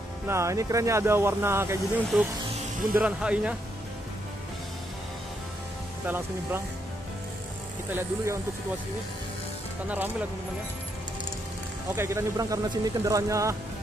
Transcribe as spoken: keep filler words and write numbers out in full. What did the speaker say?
Nah, ini kerennya ada warna kayak gini untuk bundaran H I-nya. Kita langsung nyebrang. Kita lihat dulu ya untuk situasi ini. Karena ramai lah teman-teman ya. Oke, kita nyebrang karena sini kendaraannya.